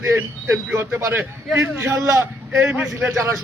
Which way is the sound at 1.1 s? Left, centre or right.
Right.